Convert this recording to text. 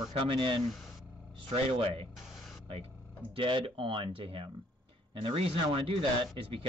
We're coming in straight away, like dead on to him. And the reason I want to do that is because